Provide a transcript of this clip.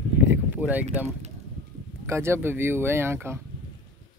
देखो पूरा एकदम गजब व्यू है यहाँ का।